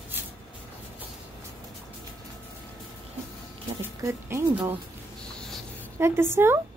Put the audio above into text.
Can't get a good angle. Like the snow?